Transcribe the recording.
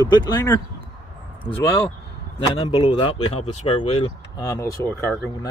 The bootliner as well. Then in below that we have a spare wheel and also a cargo net.